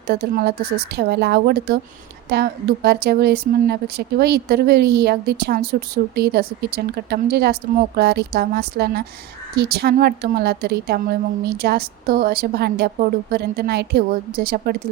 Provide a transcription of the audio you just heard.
तर मला तसंच ठेवायला आवडतं. त्या दुपारच्या वेळेस म्हणण्यापेक्षा किंवा इतर वेळीही अगदी छान सुटसुटीत असं किचन कट्टा म्हणजे जास्त मोकळा रिकामा असला ना की छान वाटतं मला तरी. त्यामुळे मग मी जास्त अशा भांड्या पडूपर्यंत नाही ठेवत, जशा पडतील.